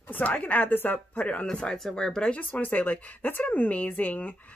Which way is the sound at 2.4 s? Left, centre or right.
Left.